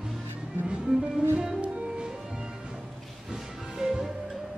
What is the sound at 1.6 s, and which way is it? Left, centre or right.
Music, right.